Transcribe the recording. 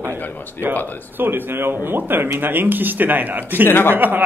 になりまして、よかったです。そうですね。思ったよりみんな延期してないなっていう。してなかった。